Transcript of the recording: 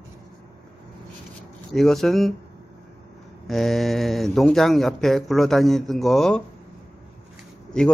이것은 농장 옆에 굴러다니던 거.